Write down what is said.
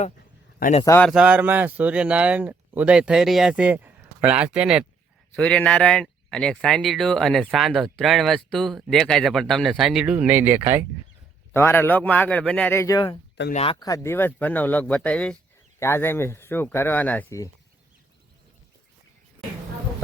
અને સવાર સવારમાં સૂર્યનારાયણ ઉદય થઈ રહ્યા છે, પણ આજ તેને સૂર્યનારાયણ અને એક સાંદીડું અને સાંદો ત્રણ વસ્તુ દેખાય છે, પણ તમને સાંદીડું નહીં દેખાય. તમારા લોકમાં આગળ બન્યા રહેજો, તમને આખા દિવસભરનો લોક બતાવીશ કે આજે અમે શું કરવાના છીએ.